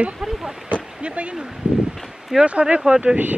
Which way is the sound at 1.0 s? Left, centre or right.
Right.